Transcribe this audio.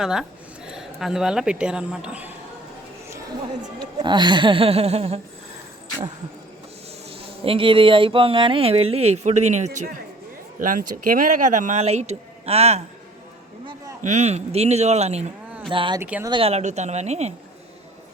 కదా, అందువల్ల పెట్టారనమాట. ఇంక ఇది అయిపోగానే వెళ్ళి ఫుడ్ తినేయచ్చు, లంచ్. కెమెరా కదమ్మా, లైట్. దీన్ని చూడాల నేను, అది కిందది కాదు అడుగుతాను అని.